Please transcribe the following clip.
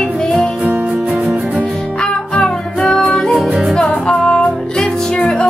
Me out on the moonlit floor, lift your